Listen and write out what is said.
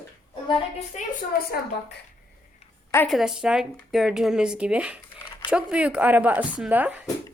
Onlara göstereyim, sonra sen bak. Arkadaşlar, gördüğünüz gibi çok büyük araba aslında.